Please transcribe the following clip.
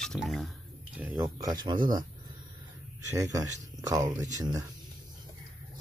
Ya. Yok kaçmadı da şey kaçtı, kaldı içinde.